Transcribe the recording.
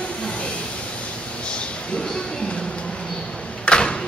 乗車券のほかに。